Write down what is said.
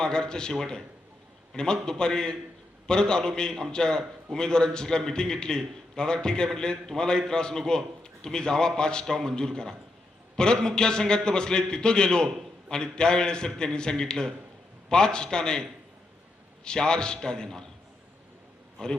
माघारचा शेवट आहे. आणि मग दुपारी परत आलो मी, आमच्या उमेदवारांची सगळ्या मिटिंग घेतली. दादा ठीक आहे म्हटले, तुम्हालाही त्रास नको, तुम्ही जावा, 5 सीटा मंजूर करा. परत मुख्य संघात बसले, तिथं गेलो आणि त्यावेळेस सर त्यांनी सांगितलं 5 सीटा नाही, 4 सीटा देणार. अरे.